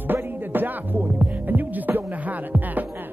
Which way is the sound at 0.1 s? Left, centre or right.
Right.